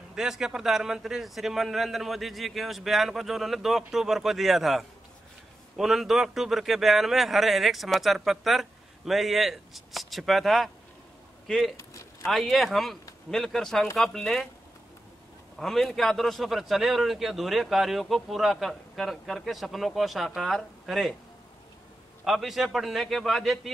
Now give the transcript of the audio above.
देश के प्रधानमंत्री श्रीमान नरेंद्र मोदी जी के उस बयान को जो उन्होंने 2 अक्टूबर को दिया था, उन्होंने 2 अक्टूबर के बयान में हर एक समाचार पत्र में ये छिपा था कि आइए हम मिलकर संकल्प ले, हम इनके आदर्शों पर चले और इनके अधूरे कार्यों को पूरा करके सपनों को साकार करें। अब इसे पढ़ने के बाद ये